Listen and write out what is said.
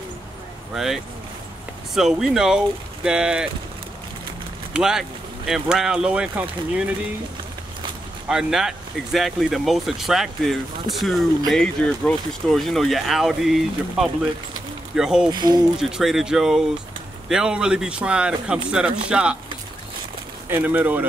Right? So we know that black and brown low-income communities are not exactly the most attractive to major grocery stores. You know, your Aldi's, your Publix, your Whole Foods, your Trader Joe's. They don't really be trying to come set up shop in the middle of the